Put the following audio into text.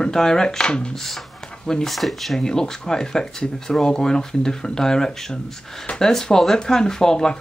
Directions when you're stitching. It looks quite effective if they're all going off in different directions. There's four, they've kind of formed like